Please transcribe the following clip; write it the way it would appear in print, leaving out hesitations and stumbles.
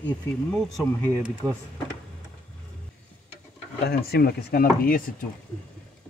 If it moves from here, because it doesn't seem like it's gonna be easy to.